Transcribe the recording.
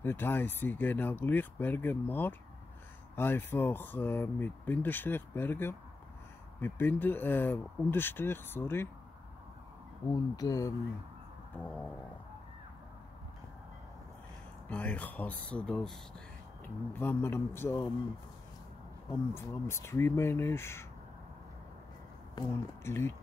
Dort heisst sie genau gleich, Bergemar. Einfach mit Bindestrich, Berger. Mit Unterstrich, sorry. Und boah. Nein, ich hasse das, wenn man am Streamen ist und die Leute.